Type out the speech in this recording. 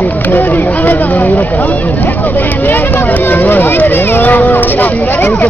Negro para la. Y bueno, pero no, sí,